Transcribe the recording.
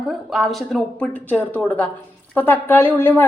ആവശ്യത്തിന് ഉപ്പ് ചേർത്ത് കൊടുക്കാം. അപ്പോൾ തക്കാളി ഉള്ളി.